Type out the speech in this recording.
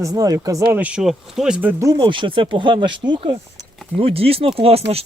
Не знаю, казали, що хтось би думав, що це погана штука. Ну, дійсно класна штука.